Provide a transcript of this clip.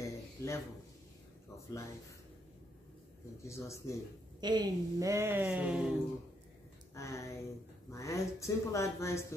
Level of life in Jesus' name. Amen. So, my simple advice to